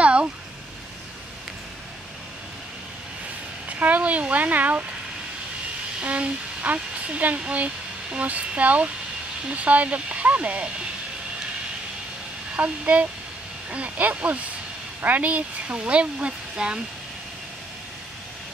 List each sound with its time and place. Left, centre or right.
0.0 s a sound: right
3.6 s speech: right
6.0 s speech: right
12.5 s speech: right